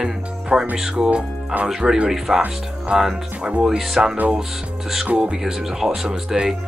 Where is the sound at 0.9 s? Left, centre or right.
Centre.